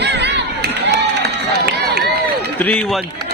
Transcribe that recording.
3-1.